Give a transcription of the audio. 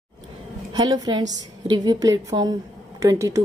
Hello friends, review platform 22।